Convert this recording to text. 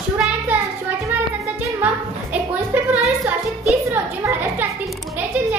शिवाजी महाराजांचा जन्म 19 फेब्रुवारी 1630 रोजी महाराष्ट्रातील पुणे जिल्ह्यात.